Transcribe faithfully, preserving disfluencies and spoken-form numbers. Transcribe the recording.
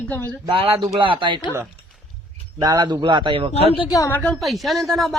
ગમે છે. દાડા દુબળા હતા એટલે, દાડા દુબળા હતા એ વખત. આમ તો કે અમારે કન પૈસા ને તના.